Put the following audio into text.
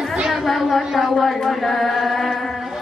كذب وتولى.